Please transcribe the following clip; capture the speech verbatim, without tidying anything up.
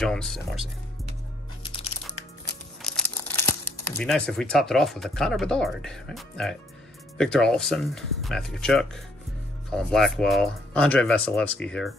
Jones, and Morrissey. It'd be nice if we topped it off with a Connor Bedard, right? All right. Victor Olofsson, Matthew Tkachuk, Colin Blackwell, Andrei Vasilevskiy here.